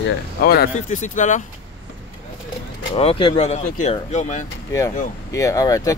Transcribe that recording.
Yeah. How about that? $56? Okay, brother, take care. Yo, man. Yeah. Yo. Yeah, all right. Take